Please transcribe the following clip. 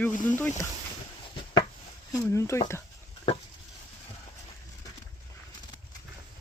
여기 눈 또 있다. 여기 눈 또 있다.